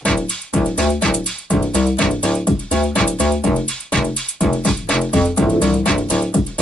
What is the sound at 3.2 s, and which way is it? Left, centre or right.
Music, left.